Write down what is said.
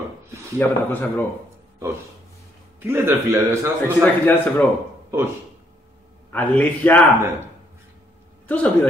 1500 ευρώ. Όχι. Τι λέτε, ρε φίλε, εσένα 60.000 ευρώ. Όχι. Αλήθεια; Ναι. Τόσα πήρα.